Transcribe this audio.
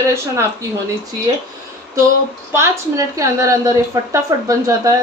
Preparation आपकी होनी चाहिए। तो 5 मिनट के अंदर अंदर ये फटाफट बन जाता है।